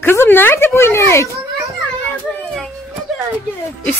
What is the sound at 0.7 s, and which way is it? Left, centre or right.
Speech, left.